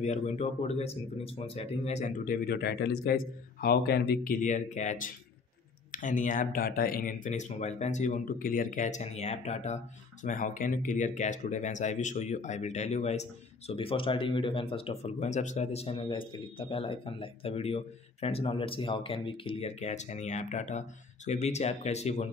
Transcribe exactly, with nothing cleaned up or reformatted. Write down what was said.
We are going to upload guys Infinix phone setting guys, and today video title is guys, how can we clear cache any app data in Infinix mobile. Friends, you want to clear cache any app data, so how can you clear cache today friends? I will show you, I will tell you guys. So before starting video friends, first of all go and subscribe the channel guys, click the bell icon, like the video friends. Now let's see how can we clear cache any app data. So which app cache you want.